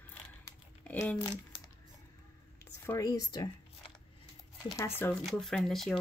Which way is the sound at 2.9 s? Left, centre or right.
Centre.